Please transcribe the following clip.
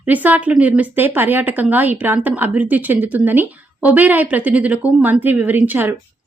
రిసార్ట్లు నిర్మిస్తే పర్యాటకంగా ఈ ప్రాంతం అభివృద్ధి చెందుతుందని ఒబెరాయ్ ప్రతినిధులకు మంత్రి వివరించారు.